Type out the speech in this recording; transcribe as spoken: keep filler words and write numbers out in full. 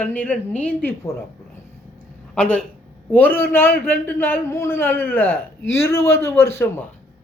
தண்ணியில் நீந்தி போகிறாப்புல. அந்த ஒரு நாள், ரெண்டு நாள், மூணு நாள் இல்லை, இருபது வருஷமா.